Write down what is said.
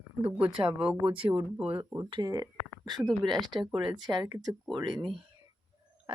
গুছাবো, গুছিয়ে উঠবো, উঠে শুধু ব্রাশটা করেছি, আর কিছু করিনি।